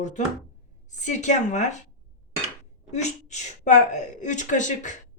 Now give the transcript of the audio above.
Yoğurtum. Sirkem var. 3 kaşık.